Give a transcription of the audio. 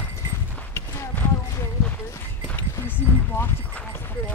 Yeah, probably won't be a little birch. You see, we walked across the